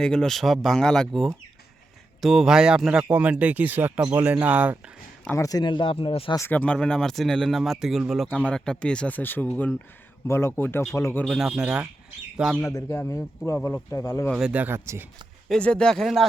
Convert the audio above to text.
এগুলো সব ভাঙা লাগবো। তো ভাই আপনারা কমেন্টে কিছু একটা বলেন, আর আমার চ্যানেলটা আপনারা সাবস্ক্রাইব মারবেন। আমার চ্যানেলের নাম আতিকুল ব্লগ, আমার একটা পেজ আছে সবুগুল ব্লগ, ওইটাও ফলো করবেন আপনারা। তো আপনাদেরকে আমি পুরো ব্লগটা ভালোভাবে দেখাচ্ছি। এই যে দেখেন।